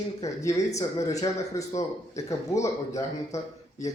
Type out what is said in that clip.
Жінка, дівиця, наречена Христова, яка була одягнута як.